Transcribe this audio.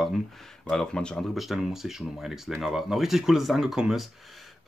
Weil auf manche andere Bestellungen musste ich schon um einiges länger warten. Aber richtig cool, dass es angekommen ist.